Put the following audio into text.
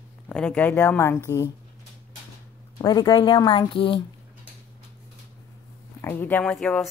What a good little monkey. What a good little monkey. Are you done with your little